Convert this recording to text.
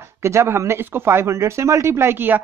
कि जब हमने इसको 500 से मल्टीप्लाई किया।